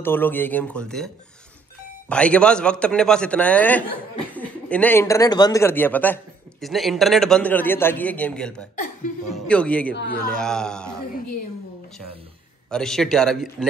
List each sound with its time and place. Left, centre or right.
0.0 s a man's voice: centre
9.9 s speech: left
10.3 s a man's voice: centre
12.6 s a man's voice: centre